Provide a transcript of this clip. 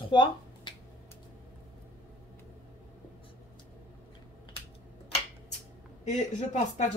3. Et je pense pas que